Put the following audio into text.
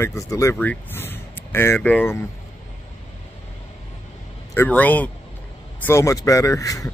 Make this delivery, and it rolled so much better.